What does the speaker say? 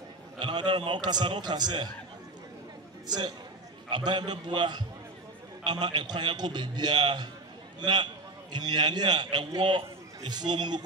Nana Adaroma, wokasa no woka sɛ aban bɛboa ama ɛkwan akɔ baabiara na nnuane a ɛwɔ efuo mu no.